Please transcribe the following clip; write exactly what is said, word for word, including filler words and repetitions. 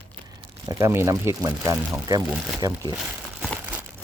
แล้วก็มีน้ำพริกเหมือนกันของแก้มบุ๋มกับแก้มเกด